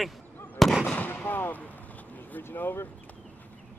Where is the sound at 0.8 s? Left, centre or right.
Left.